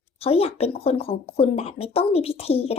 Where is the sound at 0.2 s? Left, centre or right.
Left.